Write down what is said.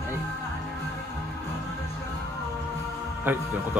はい、では。